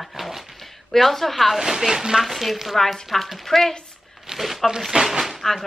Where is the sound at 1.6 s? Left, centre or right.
Centre.